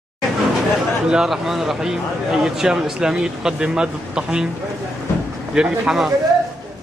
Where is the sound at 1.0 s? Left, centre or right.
Centre.